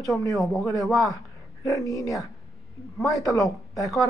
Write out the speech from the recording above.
ชมนิวบอกกันเลยว่า เรื่องนี้เนี่ย ไม่ตลกแต่ก็